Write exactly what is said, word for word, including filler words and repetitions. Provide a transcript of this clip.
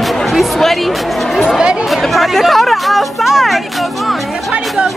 We sweaty. We sweaty. But the party Dakota outside. The party goes on. The party goes